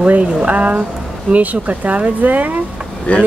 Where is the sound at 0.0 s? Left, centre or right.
Right.